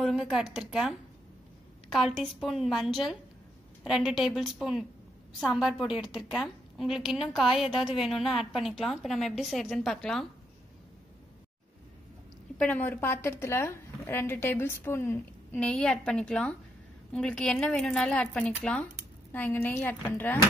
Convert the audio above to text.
முருங்கைக்காய் எடுத்திருக்கேன். 1/4 டீஸ்பூன் மஞ்சள், 2 டேபிள் ஸ்பூன் சாம்பார் பொடி எடுத்திருக்கேன். உங்களுக்கு இன்னும் காய் ஏதாவது வேணும்னா ஆட் பண்ணிக்கலாம். இப்போ நம்ம எப்படி செய்கிறதுன்னு பார்க்கலாம். இப்போ நம்ம ஒரு பாத்திரத்தில் 2 டேபிள் ஸ்பூன் நெய் ஆட் பண்ணிக்கலாம். உங்களுக்கு என்ன வேணும்னாலும் ஆட் பண்ணிக்கலாம். நான் இங்கே நெய் ஆட் பண்ணுறேன்.